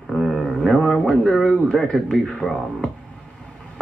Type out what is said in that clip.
Now I wonder who that'd be from.